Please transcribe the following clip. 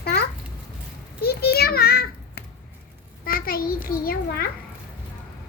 తాత, ఈ తీయవా? తాత, ఈ తీయవా?